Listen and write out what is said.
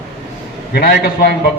Vinayaka Swamy.